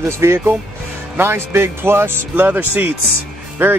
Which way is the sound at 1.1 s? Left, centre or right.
Right.